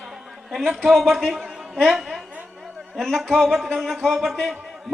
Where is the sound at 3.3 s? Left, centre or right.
Centre.